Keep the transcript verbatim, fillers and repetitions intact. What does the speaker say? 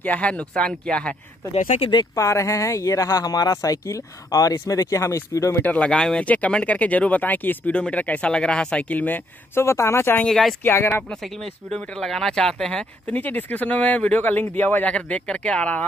क्या है, नुकसान क्या है। तो जैसा कि देख पा रहे हैं ये रहा हमारा साइकिल और इसमें देखिए हम स्पीडोमीटर लगाए हुए हैं। नीचे कमेंट करके जरूर बताएं कि स्पीडोमीटर कैसा लग रहा है साइकिल में। सो बताना चाहेंगे गाइस कि अगर आप अपना साइकिल में स्पीडोमीटर लगाना चाहते हैं तो नीचे डिस्क्रिप्शन में वीडियो का लिंक दिया हुआ है, जाकर देख करके आराम।